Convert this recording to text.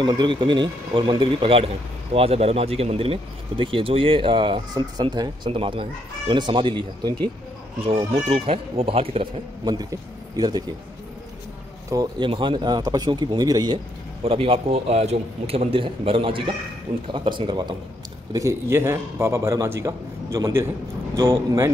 मंदिरों की कमी नहीं और मंदिर भी प्रगाढ़ हैं। तो आज है भैरवनाथ जी के मंदिर में। तो देखिए जो ये संत हैं, संत महात्मा हैं, उन्होंने समाधि ली है। तो इनकी जो मूर्त रूप है वो बाहर की तरफ है मंदिर के, इधर देखिए। तो ये महान तपस्वियों की भूमि भी रही है। और अभी आपको जो मुख्य मंदिर है भैरवनाथ जी का, उनका दर्शन करवाता हूँ। तो देखिए ये है बाबा भैरवनाथ जी का जो मंदिर है, जो मेन।